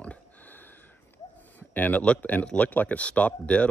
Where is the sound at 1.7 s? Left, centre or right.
Left.